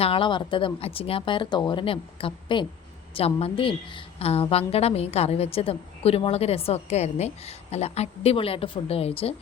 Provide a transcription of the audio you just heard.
ചാള വറുത്തതും അച്ചിങ്ങാപ്പയർ തോരനും കപ്പയും ചമ്മന്തിയും വങ്കട മീൻ കറി വെച്ചതും കുരുമുളക് രസമൊക്കെ ആയിരുന്നേ. നല്ല അടിപൊളിയായിട്ട് ഫുഡ് കഴിച്ച്.